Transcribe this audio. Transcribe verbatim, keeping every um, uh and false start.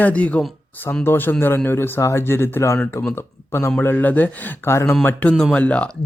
അധികം സന്തോഷം നിറഞ്ഞൊരു സാഹചര്യത്തിലാണ് കേട്ടോ ഇപ്പം നമ്മളുള്ളത്. കാരണം മറ്റൊന്നുമല്ല.